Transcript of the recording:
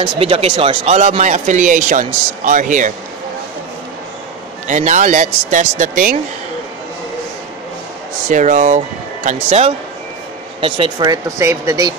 Videoke scores. All of my affiliations are here. And now let's test the thing. 0, cancel. Let's wait for it to save the data.